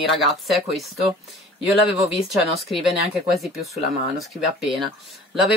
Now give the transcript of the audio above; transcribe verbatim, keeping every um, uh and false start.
Ragazze, è questo. Io l'avevo visto, cioè non scrive neanche quasi più sulla mano, scrive appena. L'avevo